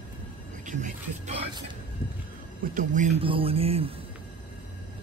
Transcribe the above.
I can make this putt with the wind blowing in.